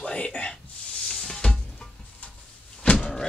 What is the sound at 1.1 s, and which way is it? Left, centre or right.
Music, centre.